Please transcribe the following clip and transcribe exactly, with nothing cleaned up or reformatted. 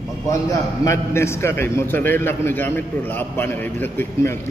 Magkuhan ka, madness ka kay mozzarella ko nagamit pero laban na kay bisag quick melt.